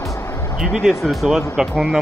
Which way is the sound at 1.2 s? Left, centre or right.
Centre.